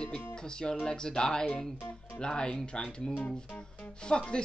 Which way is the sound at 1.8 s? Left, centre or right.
Left.